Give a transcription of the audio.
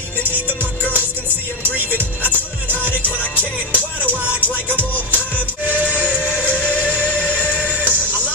And even my girls can see I'm grieving. I try and hide it, but I can't. Why do I act like I'm all high? I love.